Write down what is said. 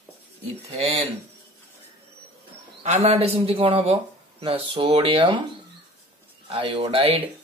Ethane. ଆ ନାଁଟା ସେମିତି କଣ ହବ ନା ସୋଡିୟମ ଆୟୋଡାଇଡ।